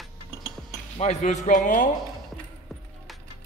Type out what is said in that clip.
Mais dois com a mão.